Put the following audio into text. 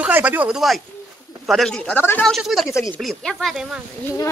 Выдыхай, бобер, выдувай. Подожди, да, подожди, он сейчас выдохнется весь, блин. Я падаю, мама. Я не